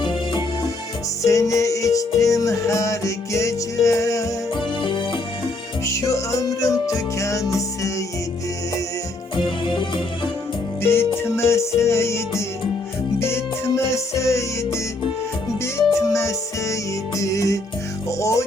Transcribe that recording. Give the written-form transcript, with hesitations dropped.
Seni içtim her gece, şu ömrüm tükenseydi, bitmeseydi, bitmeseydi, bitmeseydi. O.